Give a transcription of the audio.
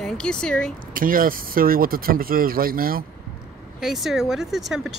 Thank you, Siri. Can you ask Siri what the temperature is right now? Hey Siri, what is the temperature?